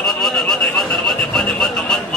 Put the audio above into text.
60, 70, 80, 90, 80, 90.